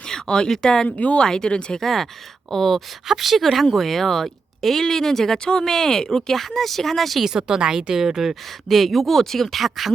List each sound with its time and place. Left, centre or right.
0.1 s a sound: centre
0.5 s speech: centre
0.9 s speech: left
1.2 s speech: centre
1.8 s speech: centre
3.1 s speech: centre
7.2 s a woman's voice: centre